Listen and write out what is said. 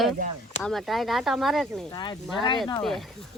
આમાં ટાઈટ આટા મારે કે નહીં? મારે તે.